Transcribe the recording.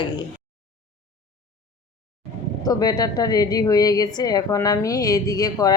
তো ব্যাটারটা রেডি হয়ে গেছে। এখন আমি এদিকে কড়াই।